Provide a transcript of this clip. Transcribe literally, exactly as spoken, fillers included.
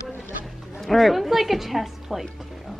All right. This one's like a chest plate too.